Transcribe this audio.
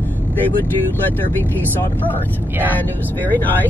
They would do Let There Be Peace on Earth. Yeah. And it was very nice.